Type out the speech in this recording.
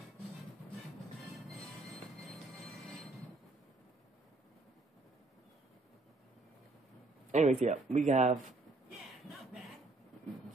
Anyways, yeah, we have. Yeah, not bad.